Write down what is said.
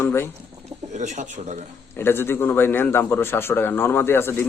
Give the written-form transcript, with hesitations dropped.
ভাই? এটা 700 টাকা। এটা যদি কোনো ভাই নেন দাম পড়বে 700 টাকা। নর্মাদি আছে ডিম।